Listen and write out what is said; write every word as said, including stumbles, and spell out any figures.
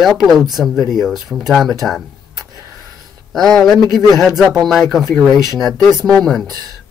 Upload some videos from time to time. Uh, let me give you a heads up on my configuration. At this moment,